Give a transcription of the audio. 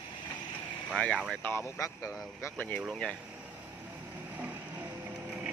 Mà gào này to múc đất rất là nhiều luôn nha.